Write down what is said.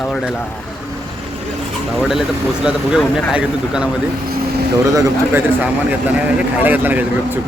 सावर्ड्याला. सावर्ड्याला तर पोचला तर बघूया उम्या काय घेतो दुकानामध्ये. गौरवचा गपचूप काहीतरी सामान घेतला नाही, म्हणजे खायला घेतला नाही काहीतरी गपचूप.